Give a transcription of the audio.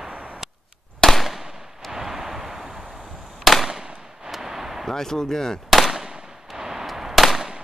Nice little gun.